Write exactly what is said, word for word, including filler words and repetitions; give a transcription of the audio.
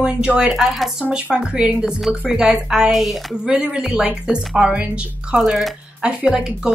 Enjoyed. I had so much fun creating this look for you guys. I really, really like this orange color. I feel like it goes